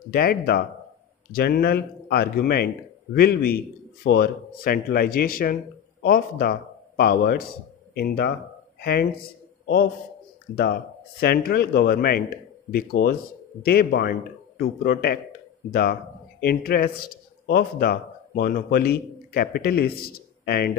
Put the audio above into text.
That the general argument will be for centralization of the powers in the hands of the central government because they want to protect the interests of the monopoly capitalists and.